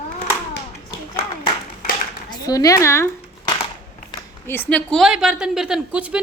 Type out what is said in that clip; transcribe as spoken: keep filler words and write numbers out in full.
सुनिए ना, इसमें कोई बर्तन बर्तन कुछ भी।